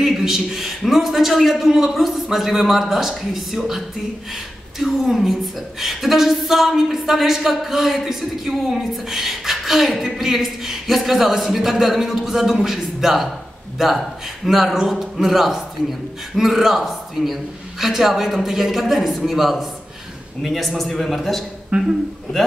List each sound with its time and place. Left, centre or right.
0.0 s speech: centre
21.7 s a man's voice: right